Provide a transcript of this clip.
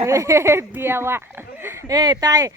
देवा, ए ताय.